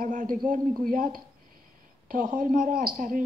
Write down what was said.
پروردگار می‌گوید: تا حال مرا از طریق.